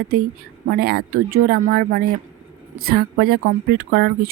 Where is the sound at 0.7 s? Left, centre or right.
Right.